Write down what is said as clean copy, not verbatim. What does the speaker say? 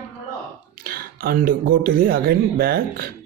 And go to the again back.